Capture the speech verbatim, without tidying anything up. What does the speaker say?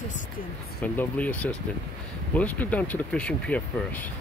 Assistant. My lovely assistant. Well, let's go down to the fishing pier first.